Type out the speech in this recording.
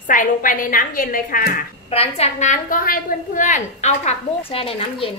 ใส่ลงไปในน้ำเย็นเลยค่ะ หลังจากนั้นก็ให้เพื่อนๆเอาผักบุ้งแช่ในน้ำเย็น